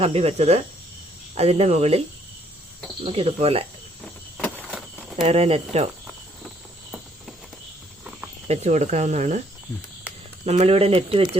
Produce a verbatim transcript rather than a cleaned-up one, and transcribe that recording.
കമ്പി വെച്ചത് അതിന്റെ മുകളിൽ നമുക്കിതുപോലെ വേറെ നെറ്റോ വെച്ച് കൊടുക്കാവുന്നതാണ്. നമ്മളിവിടെ നെറ്റ് വെച്ച്.